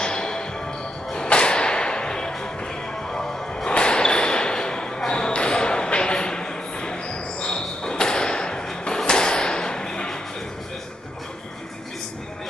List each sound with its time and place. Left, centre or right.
0.0 s music: centre
1.1 s whip: left
3.1 s music: centre
3.6 s basketball bounce: left